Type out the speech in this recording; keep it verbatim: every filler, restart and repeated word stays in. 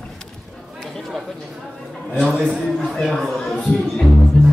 Allez, on va essayer de vous faire euh, swinger.